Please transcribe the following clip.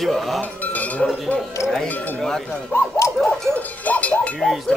А и кумата. Живи и здрави.